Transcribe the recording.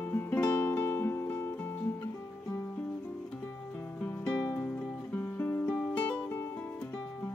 (no speech)